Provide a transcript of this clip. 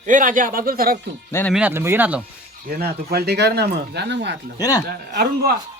ए राजा, बाजूला सरक तू. नाही ना, मी नातलं, मग ये नातलं. घे ना तू, पलटी कर ना मग. जा ना मग आतलं. ये ना. अरुण बुवा.